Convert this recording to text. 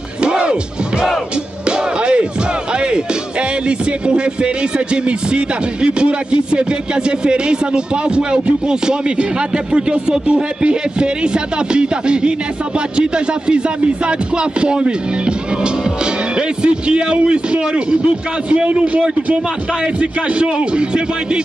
Uou! Aê, aê, é LC com referência de Emicida. E por aqui cê vê que as referências no palco é o que consome. Até porque eu sou do rap, referência da vida. E nessa batida já fiz amizade com a fome. Esse que é o estouro, no caso eu não mordo, vou matar esse cachorro. Cê vai entender.